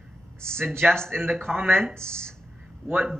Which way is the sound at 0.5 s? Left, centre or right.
Right.